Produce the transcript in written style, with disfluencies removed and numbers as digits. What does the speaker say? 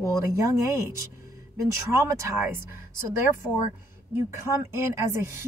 At a young age, been traumatized. So therefore, you come in as a